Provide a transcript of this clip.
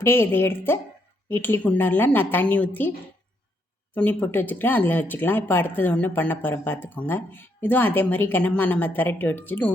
அப்படியே இதை எடுத்து இட்லி குண்டானில் நான் தண்ணி ஊற்றி துணி போட்டு வச்சுக்கிறேன், அதில் வச்சுக்கலாம். இப்போ அடுத்தது ஒன்று பண்ண போகிறேன், பார்த்துக்கோங்க. இதுவும் அதே மாதிரி கனமாக நம்ம திரட்டி வச்சுட்டு.